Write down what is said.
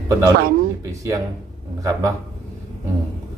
เพิ่นเอาเลขนี้ไปเสี่ยงนะครับเนาะ